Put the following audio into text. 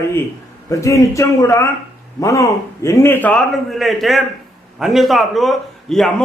ప్రతి నిత్యం కూడా మనం ఎన్నిసార్లు వీలైతే అన్నిసార్లు ఈ అమ్మ.